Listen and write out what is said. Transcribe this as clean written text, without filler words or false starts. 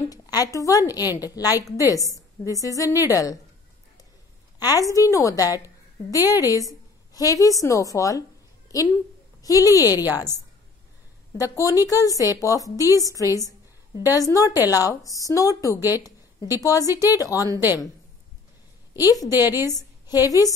At one end like this. This is a needle. As we know that there is heavy snowfall in hilly areas. The conical shape of these trees does not allow snow to get deposited on them. If there is heavy